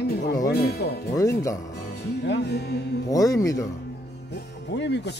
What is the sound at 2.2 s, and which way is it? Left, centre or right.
Speech, left.